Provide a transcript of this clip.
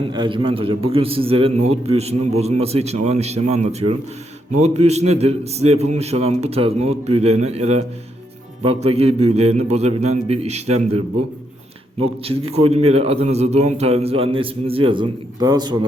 Ercüment Hoca. Bugün sizlere nohut büyüsünün bozulması için olan işlemi anlatıyorum. Nohut büyüsü nedir? Size yapılmış olan bu tarz nohut büyülerini ya da baklagil büyülerini bozabilen bir işlemdir bu. Çizgi koyduğum yere adınızı, doğum tarihinizi ve anne isminizi yazın. Daha sonra